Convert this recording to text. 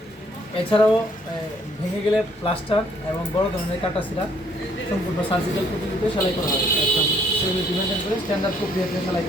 এছাড়াও ভেঙে গেলে প্লাস্টার এবং বড় ধরনের কাটাছিড়া সম্পূর্ণ সার্জিক্যাল পদ্ধতিতে সেলাই করা হয়, একদম স্টেরিলিটি মেনটেন করে স্ট্যান্ডার্ড প্রক্রিয়াতে সেলাই।